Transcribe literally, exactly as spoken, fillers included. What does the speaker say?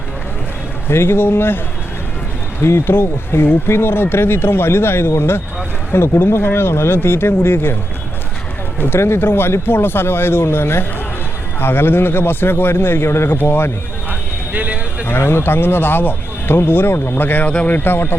എനിക്ക് തോന്നുന്നത് ഈ ഇത്ര യു പി എന്ന് പറഞ്ഞാൽ ഉത്തരേന്ത്യ ഇത്രയും വലുതായതുകൊണ്ട് ഉണ്ട്, കുടുംബസമേതമാണ്, അല്ലെങ്കിൽ തീറ്റയും കുടിയൊക്കെയാണ്. ഉത്തരേന്ത്യ ഇത്രയും വലിപ്പമുള്ള സ്ഥലമായതുകൊണ്ട് തന്നെ അകലെ നിന്നൊക്കെ ബസ്സിനൊക്കെ വരുന്നതായിരിക്കും എവിടെയൊക്കെ പോകാനേ. അങ്ങനെ ഒന്ന് തങ്ങുന്നതാവാം. ഇത്രയും ദൂരമുണ്ട്. നമ്മുടെ കേരളത്തെ നമ്മൾ ഇട്ടാവട്ടം.